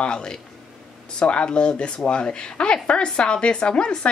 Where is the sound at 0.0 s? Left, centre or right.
Left.